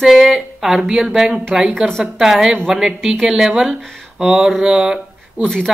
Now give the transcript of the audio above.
से RBL bank try कर सकता है 180 के लेवल, और उस हिसाब।